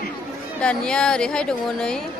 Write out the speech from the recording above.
दानिया ओरैहाय दङ नै।